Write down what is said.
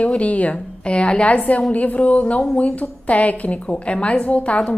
Teoria. Aliás, é um livro não muito técnico, é mais voltado